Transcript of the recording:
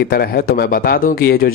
की तरह है। तो मैं बता दूं कि ये जो